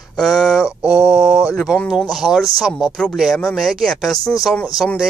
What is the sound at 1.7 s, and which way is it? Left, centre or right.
Speech, centre.